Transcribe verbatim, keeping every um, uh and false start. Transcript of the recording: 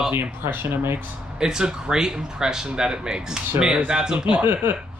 The impression it makes. It's a great impression that it makes. Man, Sure is. That's a pun.